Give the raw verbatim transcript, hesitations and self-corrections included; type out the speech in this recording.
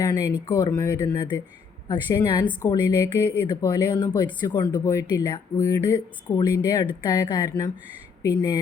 എനിക്ക് ഓർമ്മ വരുന്നത്. പക്ഷേ ഞാൻ സ്കൂളിലേക്ക് ഇതുപോലെ ഒന്നും പൊരിച്ച് കൊണ്ടുപോയിട്ടില്ല. വീട് സ്കൂളിന്റെ അടുത്തായ കാരണം പിന്നെ.